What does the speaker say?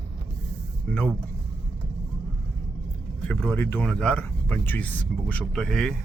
9 February 2025. बघू शकतो हे.